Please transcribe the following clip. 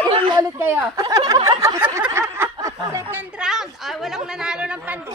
Inom na ulit kayo. Second round. Ay, walang nanalo ng pandesal.